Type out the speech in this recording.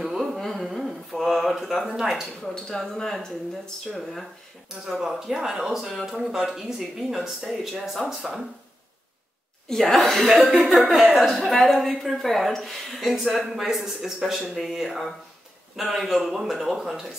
For 2019. For 2019, that's true, yeah. So about, yeah, and also, you know, talking about easy, being on stage, yeah, sounds fun. Yeah. You better be prepared. Better be prepared. In certain ways, especially not only Global Women, but in all contexts.